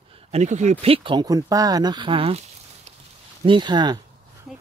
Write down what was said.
อันนี้ก็คือพริกของคุณป้านะคะ นี่ค่ะ